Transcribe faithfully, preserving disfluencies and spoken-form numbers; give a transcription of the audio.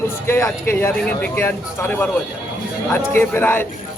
মানুষকে আজকে হিয়ারিংয়ে ডেকে আনছি সাড়ে বারো হাজার। আজকে প্রায়।